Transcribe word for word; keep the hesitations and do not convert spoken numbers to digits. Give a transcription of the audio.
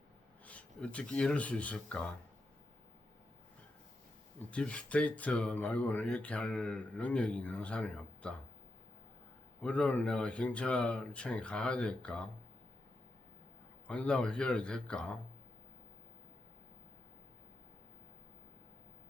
어떻게 이럴 수 있을까? Deep state 말고는 이렇게 할 능력이 있는 사람이 없다. 오늘 내가 경찰청에 가야 될까? 간다고 해결이 될까?